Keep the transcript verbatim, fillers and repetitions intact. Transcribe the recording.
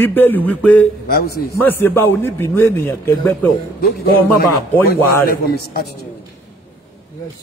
Bíbélì wípé The Bible says, má ṣe bá oníbìnú ènìyàn kẹ́gbẹ́ pọ̀, kọ́ ọ má bàa kọ́ ìwà rẹ̀. From his attitude.